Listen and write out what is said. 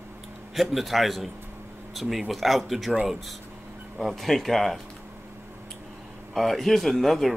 Hypnotizing to me without the drugs. Thank God. Here's another